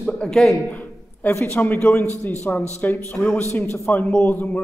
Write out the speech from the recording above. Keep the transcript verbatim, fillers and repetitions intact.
But again, every time we go into these landscapes, we always seem to find more than we're